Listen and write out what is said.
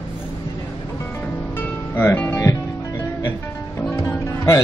Alright, okay. Alright.